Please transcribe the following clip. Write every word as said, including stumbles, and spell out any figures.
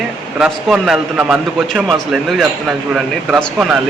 Dress కొని వెళ్తున్నాం, అందుకు వచ్చాము. అసలు ఎందుకు చెప్తున్నాను చూడండి, డ్రెస్ కొనాలి.